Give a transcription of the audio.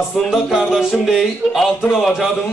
Aslında kardeşim dey altın alacaktım.